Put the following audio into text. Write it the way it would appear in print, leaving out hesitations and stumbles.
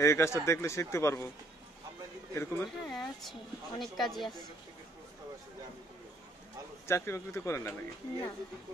এই কাজটা দেখলে শিখতে পারবো এরকম? হ্যাঁ আছে, অনেক কাজই আছে। চাকরি বাকরি তো করেন না নাকি? না।